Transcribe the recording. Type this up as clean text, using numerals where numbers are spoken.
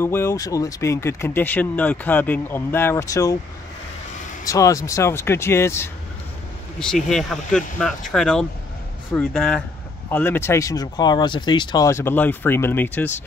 Wheels, all it's be in good condition, no curbing on there at all. Tyres themselves, Goodyears. You see here, have a good amount of tread on through there. Our limitations require us, if these tyres are below 3mm,